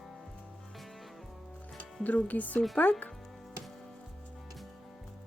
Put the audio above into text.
Drugi słupek.